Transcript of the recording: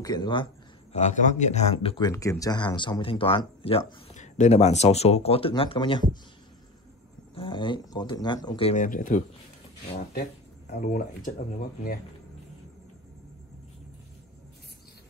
Kiện các bác. Các bác nhận hàng được quyền kiểm tra hàng xong mới thanh toán. Dạ. Đây là bản 6 số có tự ngắt các bác nhé. Đấy, có tự ngắt. Ok, em sẽ thử test alo lại chất âm cho các bác nghe.